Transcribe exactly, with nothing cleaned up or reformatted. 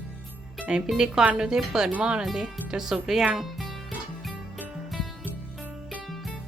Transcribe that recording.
ไหนพิธีกรดูที่เปิดหม้อหน่อยดิจะสุกหรือยัง